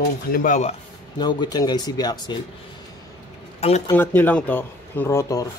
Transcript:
Halimbawa, nahugot yan guys, CV axle. Angat-angat nyo lang to, yung rotor.